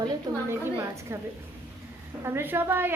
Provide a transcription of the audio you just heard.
বলে তুমি নাকি মাছ খাবে। আমরা সবাই।